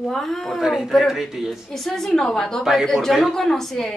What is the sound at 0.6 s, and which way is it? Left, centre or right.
Speech, centre.